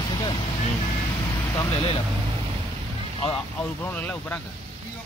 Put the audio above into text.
ठीक है, तो हम ले ले और ऊपर लगला ऊपरा का।